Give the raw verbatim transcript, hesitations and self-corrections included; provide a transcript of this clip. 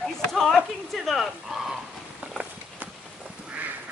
He's talking to them.